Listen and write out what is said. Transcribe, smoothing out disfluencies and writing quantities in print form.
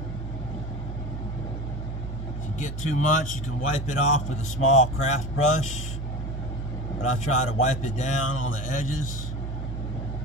If you get too much, you can wipe it off with a small craft brush, but I try to wipe it down on the edges.